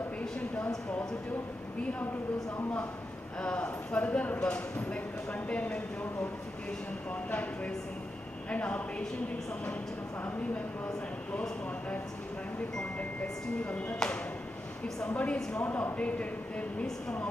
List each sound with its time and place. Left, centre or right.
3.3 s speech: centre
7.2 s speech: left
13.7 s speech: left
15.0 s speech: centre